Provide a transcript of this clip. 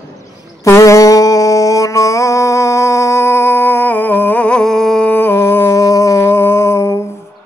Pona.